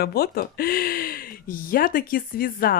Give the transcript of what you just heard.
Работу. Я таки связала.